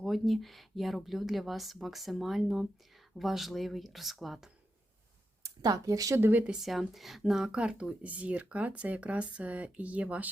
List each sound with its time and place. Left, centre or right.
0.0 s speech: centre
5.6 s speech: right
6.1 s speech: right
6.5 s speech: centre